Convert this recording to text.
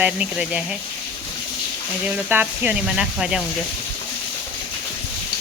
બહાર નીકળી જાય હે. હજી ઓલો તાપ થયો ને એમાં નાખવા જાઉં જો.